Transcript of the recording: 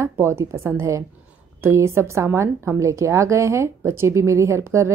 बहुत ही पसंद है। तो ये सब सामान हम लेके आ गए हैं, बच्चे भी मेरी हेल्प कर रहे।